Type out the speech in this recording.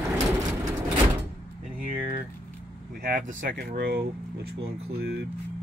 In here we have the second row, which will include.